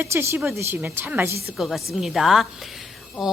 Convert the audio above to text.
채 씹어 드시면 참 맛있을 것 같습니다.